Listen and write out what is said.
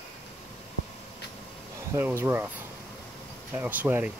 That was rough. That was sweaty.